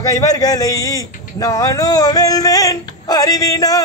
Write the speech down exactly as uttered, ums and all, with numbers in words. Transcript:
பகைவர்களை நானோ வெல்வேன் அறிவினா.